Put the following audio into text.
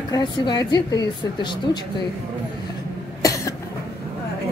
Красиво одетые с этой штучкой.